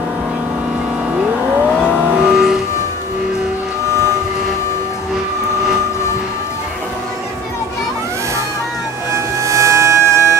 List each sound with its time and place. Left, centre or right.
1.9 s vehicle: centre
9.1 s music: right